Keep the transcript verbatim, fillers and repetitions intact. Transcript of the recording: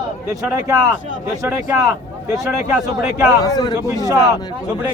দেড়শো টাকা, দেড়শো টাকা, দেড়শো টাকা, চব্বিশ টাকা, চব্বিশশো, চব্বিশ।